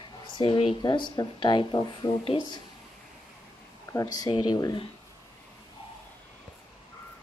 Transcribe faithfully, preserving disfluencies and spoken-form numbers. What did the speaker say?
Sibiricus. The type of fruit is carcerule.